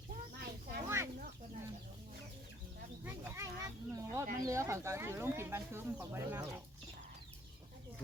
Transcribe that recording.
รถมันเรือข่อยก็สิลงกินบ้านคึมข่อยบ่ได้มา